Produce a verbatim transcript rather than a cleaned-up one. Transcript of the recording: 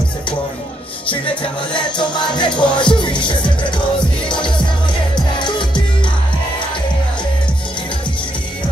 Se puoi, ci mettiamo a letto ma che vuoi, finisce sempre così quando siamo io e te. Tutti! Ale, ale, ale, prima dici.